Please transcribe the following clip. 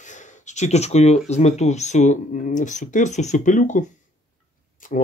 Щіточкою змету всю тирсу, всю пилюку.